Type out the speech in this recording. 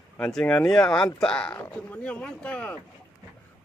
Mancing mania mantap. Mancing mania mantap.